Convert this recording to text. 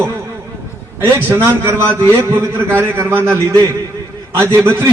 એક સ્નાન કરવાથી, એક પવિત્ર કાર્ય કરવાના લીધે આજે 32.